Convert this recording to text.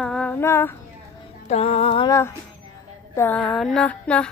Na, da, na, da, na, na.